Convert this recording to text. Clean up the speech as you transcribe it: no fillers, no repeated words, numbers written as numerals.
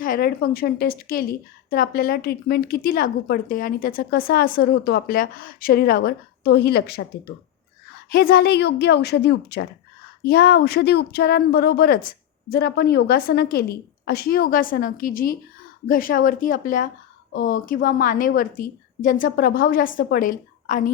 Thyroid function taste केली तर आपल्याला ट्रीटमेंट किती लागू पडते आणि त्याचा कसा असर होतो आपल्या शरीरावर तोही लक्षात येतो. हे झाले योग्य औषधी उपचार. ह्या औषधी उपचारांबरोबरच जर आपण योगासनं केली, अशी योगासनं की जी घशावरती आपल्या किंवा मानेवरती ज्यांचा प्रभाव जास्त पडेल आणि.